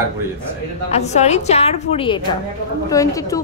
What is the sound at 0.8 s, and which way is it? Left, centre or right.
A woman's voice, left.